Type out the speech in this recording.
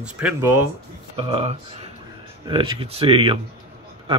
Pinball. As you can see, I'm